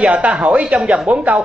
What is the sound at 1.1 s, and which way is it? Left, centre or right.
Speech, right.